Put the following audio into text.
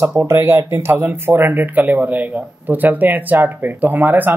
Support रहेगा 18,400 का level रहेगा। तो चलते हैं चार्ट पे। तो हमारे सामने।